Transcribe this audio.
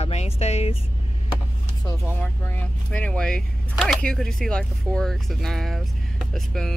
Mainstays. So it's Walmart brand. But anyway, it's kind of cute because you see like the forks, the knives, the spoons.